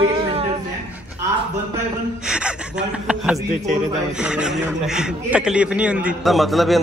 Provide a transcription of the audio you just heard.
हसदे चेहरे दा मतलब ये नहीं होंदा तकलीफ नहीं होंदी। दा मतलब।